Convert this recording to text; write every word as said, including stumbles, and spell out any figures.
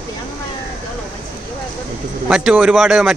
മറ്റു ഒരുപാട്.